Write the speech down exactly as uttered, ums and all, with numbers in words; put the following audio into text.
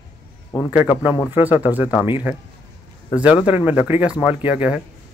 उनका एक अपना मुनफ़रिद सा तर्ज़ तामीर है। ज़्यादातर इनमें लकड़ी का इस्तेमाल किया गया है।